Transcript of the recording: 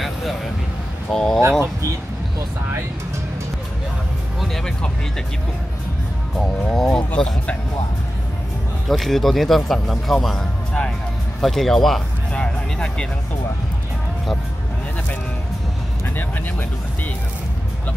เครื่องเลยพี่ อ๋อ และ complete ตัวซ้ายเนี่ยครับพวกนี้เป็น complete จากญี่ปุ่น อ๋อ ก็ 200,000 กว่า ก็คือตัวนี้ต้องสั่งนำเข้ามา ใช่ครับ ทาเคกาวะ ใช่แล้วอันนี้ทาเกะทั้งตัว ครับ อันนี้จะเป็นอันนี้เหมือนดูคาตี้ครับ